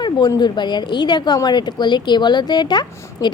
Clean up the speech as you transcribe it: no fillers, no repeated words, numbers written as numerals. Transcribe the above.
বন্ধুর বাড়ি। আর এই দেখো আমার এটা কোলে কে বলো তো, এটা?